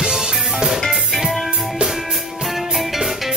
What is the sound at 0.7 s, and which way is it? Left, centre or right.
Music, centre.